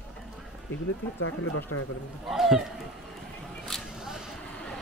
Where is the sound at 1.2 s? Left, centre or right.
Left.